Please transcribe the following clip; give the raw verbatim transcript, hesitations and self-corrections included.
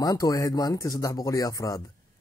Maanta oo ay ahayd maalintii saddex boqol iyo afraad.